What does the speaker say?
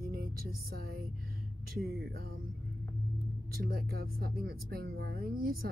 You need to say to let go of something that's been worrying you.